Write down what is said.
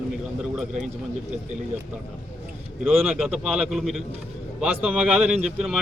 మీరు అందరూ కూడా గ్రహించమని చెప్పేసి తెలియజేస్తా ఉంటాను. ఈ రోజున గత పాలకులు మీరు వాస్తవమా కాదా నేను చెప్పిన మాట?